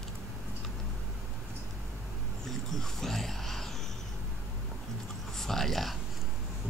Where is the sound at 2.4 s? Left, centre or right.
Centre.